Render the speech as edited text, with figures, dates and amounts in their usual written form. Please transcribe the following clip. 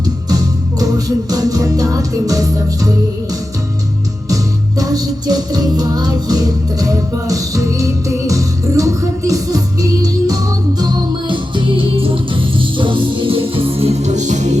Кожен пам'ятатиме завжди. Та життя триває, треба жити, рухатися спільно до мети, щоб змінити світ.